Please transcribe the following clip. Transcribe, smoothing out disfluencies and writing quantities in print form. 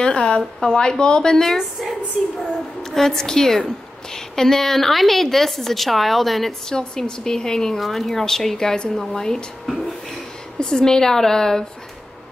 A light bulb in there. Scentsy bird. That's cute. And then I made this as a child, and it still seems to be hanging on. Here, I'll show you guys in the light. This is made out of